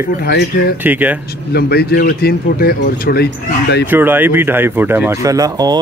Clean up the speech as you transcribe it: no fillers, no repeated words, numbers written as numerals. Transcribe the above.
Foot height है, ठीक है। लंबाई जो है वो 3 फुट है और चौड़ाई भी 2.5 फुट है माशाल्लाह। और।